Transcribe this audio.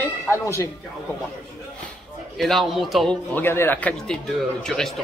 Allongé pour moi. Et là, on monte en haut. Regardez la qualité du restaurant.